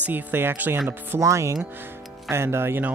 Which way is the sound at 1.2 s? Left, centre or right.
Right.